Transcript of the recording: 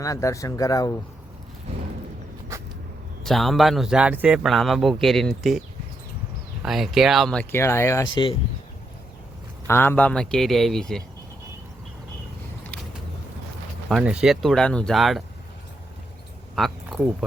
દર્શન કરાવું. આંબાનું ઝાડ છે, પણ આમાં બહુ કેરી નથી. અહીંયા કેળામાં કેળા આવ્યા છે, આંબામાં કેરી આવી છે. અને શેતુડાનું ઝાડ આખું.